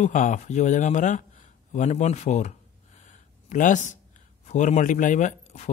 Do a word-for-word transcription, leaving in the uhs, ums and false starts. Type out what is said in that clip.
Half, ये हो जाएगा हमारा one point four plus four multiply by.